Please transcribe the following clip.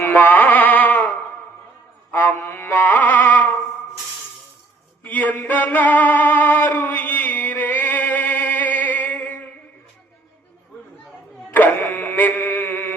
அம்மா அம்மா எந்த நாருயிரே கண்ணின்.